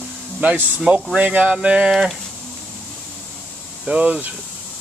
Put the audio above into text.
Nice smoke ring on there. Those.